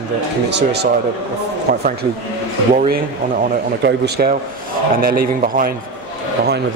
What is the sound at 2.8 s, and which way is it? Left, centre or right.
A man's voice, right.